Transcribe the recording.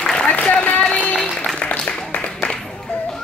Let's go, Maddie!